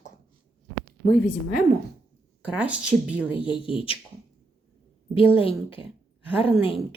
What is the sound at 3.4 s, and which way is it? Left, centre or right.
Speech, centre.